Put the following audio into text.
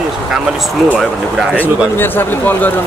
यसको काम अलिक स्लो भयो भन्ने कुरा है। मेयर साहबले कल गरेर।